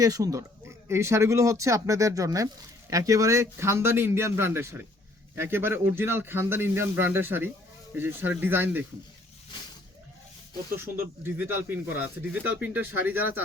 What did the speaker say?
সুন্দর এই শাড়িগুলো হচ্ছে আপনাদের জন্য একেবারে খানদানি ইন্ডিয়ান ব্র্যান্ডের শাড়ি, একেবারে অরিজিনাল খানদানি ইন্ডিয়ান ব্র্যান্ডের শাড়ি। এই যে শাড়ির ডিজাইন দেখুন, কত সুন্দর ডিজিটাল প্রিন্ট করা আছে। ডিজিটাল প্রিন্টের শাড়ি যারা